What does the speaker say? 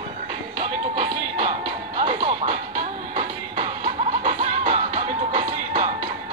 Dame tu cosita. Ay, toma. Cosita, cosita, dame tu cosita.